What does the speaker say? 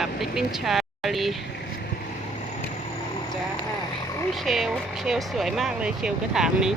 บริบบิ้นชาลี จ้าอุ้ยเคลเคลสวยมากเลยเคลกระถางนี้